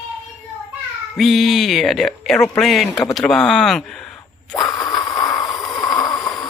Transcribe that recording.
Wih, ada aeroplane, kapal terbang.